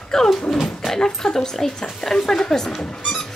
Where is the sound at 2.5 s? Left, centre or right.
Centre.